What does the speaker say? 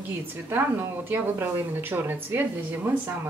Другие цвета, но вот я выбрала именно черный цвет для зимы, самое.